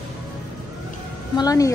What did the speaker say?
मलाई नि।